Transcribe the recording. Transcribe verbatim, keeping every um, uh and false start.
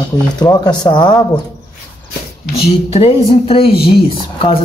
E troca essa água de três em três dias, por causa